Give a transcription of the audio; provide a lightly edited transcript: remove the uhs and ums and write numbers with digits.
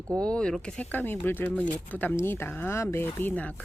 그리고 이렇게 색감이 물들면 예쁘답니다. 메비나.